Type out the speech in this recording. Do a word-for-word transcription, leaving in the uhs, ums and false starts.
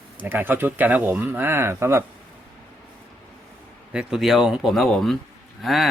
ในการเข้าชุดกันนะผมอ่าสำหรับ เลขตัวเดียวของผมนะผมอ่า